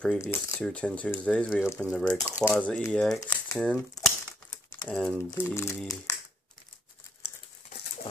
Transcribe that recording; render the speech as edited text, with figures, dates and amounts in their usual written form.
Previous two 10 Tuesdays, we opened the Rayquaza EX 10 and the